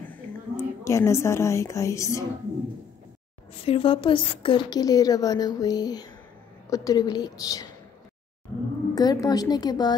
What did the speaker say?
क्या नज़ारा है गाइस। फिर वापस घर के लिए रवाना हुए उत्तरी विलेज। घर पहुंचने के बाद।